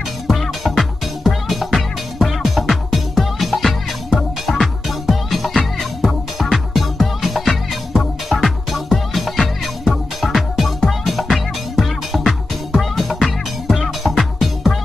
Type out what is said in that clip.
(no speech)